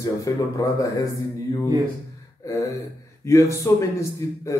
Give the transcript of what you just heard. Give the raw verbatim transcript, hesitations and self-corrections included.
Your fellow brother has in you. Yes. Uh, you have so many st- uh,